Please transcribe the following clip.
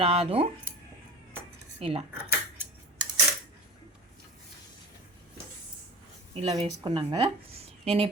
రాదు. ఇలా ఇలా వేసుకున్నాం కదా. నేను.